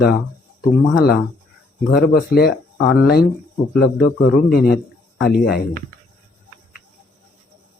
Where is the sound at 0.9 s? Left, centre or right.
Left.